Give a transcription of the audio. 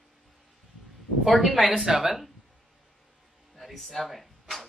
14 minus 7, that is 7. So